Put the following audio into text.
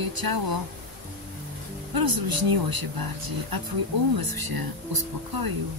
Ciało rozluźniło się bardziej, a twój umysł się uspokoił.